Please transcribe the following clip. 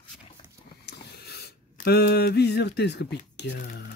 Viseur télescopique.